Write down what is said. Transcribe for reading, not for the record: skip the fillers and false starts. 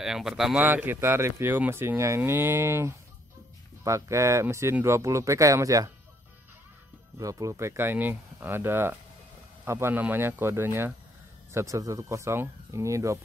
Yang pertama kita review mesinnya ini pakai mesin 20 PK ya Mas ya. 20 PK ini ada apa namanya kodenya 110, ini 20.